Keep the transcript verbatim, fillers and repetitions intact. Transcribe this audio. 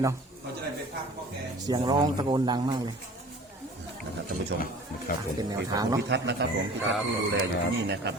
เนาะ เสียงร้องตะโกนดังมากเลย นะครับท่านผู้ชม ครับผม เป็นแนวทางเนาะ พิทัศน์นะครับผมพิทัศน์ผู้ดูแลอยู่ที่นี่นะครับ